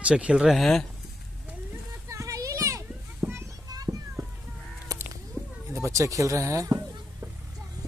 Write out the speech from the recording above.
बच्चे खेल रहे हैं, बच्चे खेल रहे हैं।